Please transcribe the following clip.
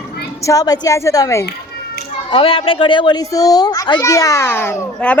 છ બચ્યા છો તમે. હવે આપણે ઘડીએ બોલીશું 11, બરાબર?